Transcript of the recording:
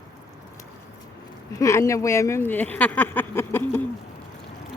Anne bu emim diye.